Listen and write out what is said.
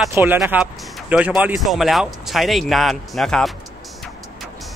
ทนแล้วนะครับ โดยเฉพาะ restore มาแล้วใช้ได้อีกนานนะครับ